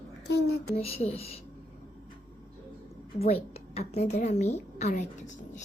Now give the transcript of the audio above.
তাই না? শেষ। ওয়েট, আপনাদের আমি আরও একটা জিনিস।